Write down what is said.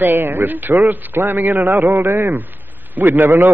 There. With tourists climbing in and out all day, we'd never know.